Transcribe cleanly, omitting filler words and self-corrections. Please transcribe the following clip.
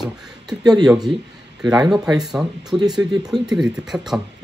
특별히 여기 그 Rhino Python 2D, 3D point grid 패턴.